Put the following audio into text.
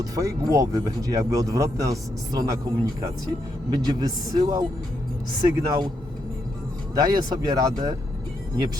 Twojej głowy będzie jakby odwrotna strona komunikacji, będzie wysyłał sygnał: daję sobie radę, nie.